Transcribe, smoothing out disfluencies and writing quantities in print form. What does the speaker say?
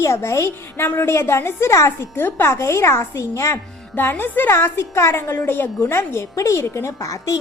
நம்மளுடைய தனுசு ராசிக்கு பகை ராசிங்க. தனுசு ராசிக்காரங்களுடைய குணம் எப்படி இருக்குன்னு பார்த்தீங்க.